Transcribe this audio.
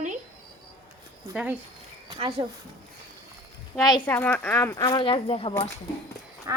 দেখাইস। আসো গাইস, আমার গাছ দেখাবো, আসো।